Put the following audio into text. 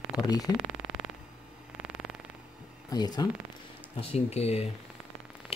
Corrige. Ahí está. Así que.